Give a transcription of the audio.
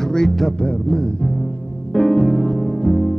Scritta per me.